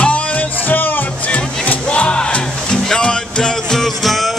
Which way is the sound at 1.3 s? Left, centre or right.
Left.